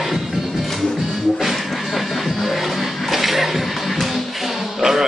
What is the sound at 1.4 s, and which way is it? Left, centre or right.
Music, centre.